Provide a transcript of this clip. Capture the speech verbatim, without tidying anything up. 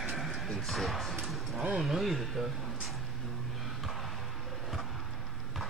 Eight six. I don't know either, cuz.